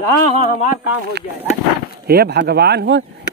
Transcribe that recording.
हाँ, हाँ, हमार काम हो जाए। हे भगवान हो।